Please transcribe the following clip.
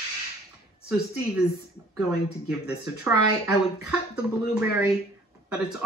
So Steve is going to give this a try. I would cut the blueberry, but it's